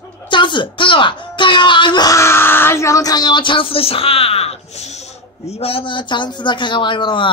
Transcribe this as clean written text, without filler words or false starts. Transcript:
チャンス香川、香川、うわー、今の香川チャンスでした。今のはチャンスだ、香川、今のは。